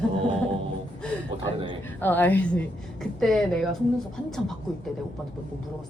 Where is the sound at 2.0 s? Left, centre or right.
Centre.